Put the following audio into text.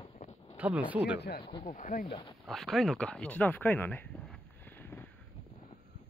多分そうだよね。違う違う、ここ深いんだ。あ、深いのか。一段深いのね。